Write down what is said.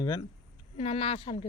নেবেন। না, মা শান্তি।